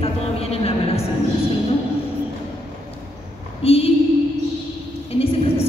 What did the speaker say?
Está todo bien en la relación, ¿no es cierto? Y en ese proceso